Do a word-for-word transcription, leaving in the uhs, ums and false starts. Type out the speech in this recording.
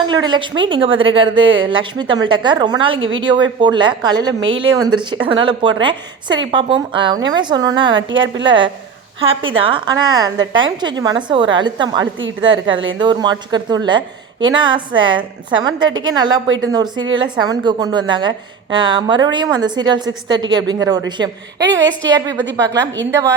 உங்களுடைய லக்ஷ்மி, நீங்கள் பார்த்துருக்கிறது லக்ஷ்மி தமிழ் டக்கர். ரொம்ப நாள் இங்கே வீடியோவே போடல, காலையில் மெயிலே வந்துருச்சு, அதனால் போடுறேன். சரி பார்ப்போம். உண்மையுமே சொல்லணுன்னா நான் டிஆர்பியில் ஹாப்பி தான். ஆனால் அந்த டைம் சேஞ்ச் மனசை ஒரு அழுத்தம் அழுத்திக்கிட்டு தான் இருக்குது. அதில் எந்த ஒரு மாற்று கருத்தும் இல்லை. ஏன்னா செ செவன் தேர்ட்டிக்கே நல்லா போயிட்டு இருந்த ஒரு சீரியலை செவனுக்கு கொண்டு வந்தாங்க. மறுபடியும் அந்த சீரியல் சிக்ஸ் தேர்ட்டிக்கு அப்படிங்கிற ஒரு விஷயம். எனிவேஸ், டிஆர்பி பற்றி பார்க்கலாம். இந்த வாரம்.